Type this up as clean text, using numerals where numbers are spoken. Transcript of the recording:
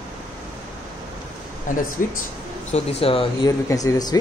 And the switch. So this here we can see the switch.